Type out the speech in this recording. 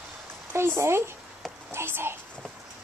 Daisy? Daisy!